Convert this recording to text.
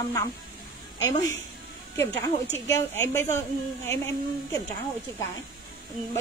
5. Em ơi, kiểm tra hộ chị kêu em bây giờ em kiểm tra hộ chị cái.